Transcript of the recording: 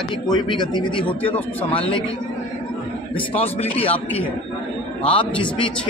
की कोई भी गतिविधि होती है तो उसको संभालने की रिस्पॉन्सिबिलिटी आपकी है। आप जिस भी